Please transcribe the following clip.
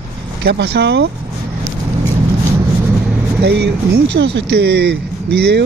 ¿Qué ha pasado? Hay muchos videos.